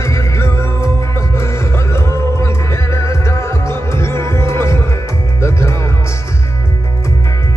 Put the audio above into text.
Bloom alone in a darkened room. The Count.